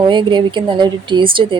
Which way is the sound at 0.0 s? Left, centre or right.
Centre.